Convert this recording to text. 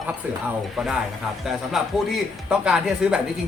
พับเสื่อเอาก็ได้นะครับ แต่สำหรับผู้ที่ต้องการที่จะซื้อแบบนี้จ